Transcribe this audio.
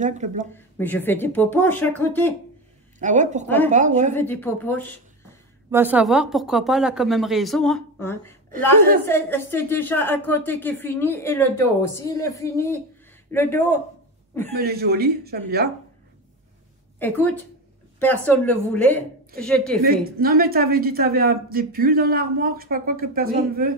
Bien que le blanc. Mais je fais des popoches à côté. Ah ouais, pourquoi pas, ouais. Je fais des popoches. Va savoir, pourquoi pas, elle a quand même raison, hein. Ouais. Là, c'est déjà un côté qui est fini et le dos aussi, il est fini. Le dos. Mais il est joli, j'aime bien. Écoute, personne ne le voulait, je t'ai fait. Non, mais t'avais dit t'avais des pulls dans l'armoire, je sais pas quoi, que personne veut.